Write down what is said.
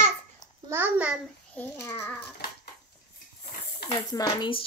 Mama here. That's Mommy's.